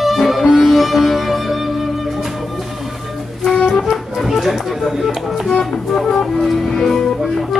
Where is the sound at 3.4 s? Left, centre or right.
Centre.